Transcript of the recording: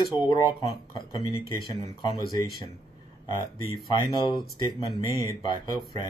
This overall communication and conversation, the final statement made by her friend.